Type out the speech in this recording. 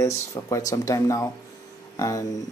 For quite some time now, and